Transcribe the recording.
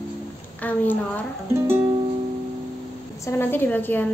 A minor, sampai nanti di bagian